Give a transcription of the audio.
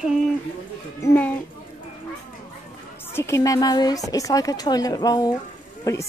Sticky memos. It's like a toilet roll, but it's